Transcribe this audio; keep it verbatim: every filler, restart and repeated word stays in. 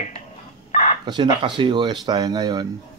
Kasi naka-C O S tayo ngayon.